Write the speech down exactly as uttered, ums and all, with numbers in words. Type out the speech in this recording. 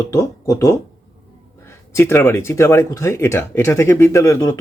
দূরত্ব কত? চিত্রার বাড়ি, চিত্রার বাড়ি কোথায়? এটা, এটা থেকে বিদ্যালয়ের দূরত্ব।